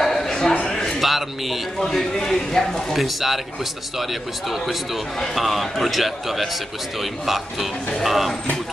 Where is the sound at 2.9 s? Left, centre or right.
Centre.